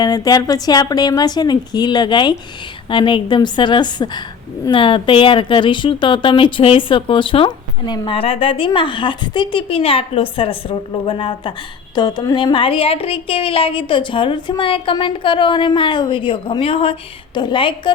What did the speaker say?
અને ત્યાર પછી આપણે એમાં છે ને ઘી લગાવી અને એકદમ સરસ તૈયાર કરીશું. તો તમે જોઈ શકો છો. અને મારા દાદીમાં હાથથી ટીપીને આટલો સરસ રોટલો બનાવતા. તો તમને મારી આ ટ્રીક કેવી લાગી તો જરૂરથી મને કમેન્ટ કરો અને મારો વિડીયો ગમ્યો હોય તો લાઈક કરો.